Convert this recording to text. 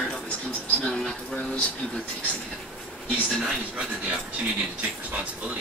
Always comes up smelling like a rose and blue takes the cake. He's denying his brother the opportunity to take responsibility.